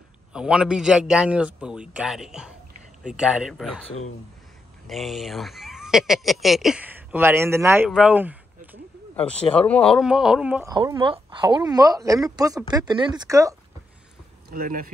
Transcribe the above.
I want to be Jack Daniels, but we got it. We got it, bro. Damn. We about to end the night, bro. Oh shit, hold him up, hold him up, hold him up, hold him up, hold him up. Let me put some pippin in this cup.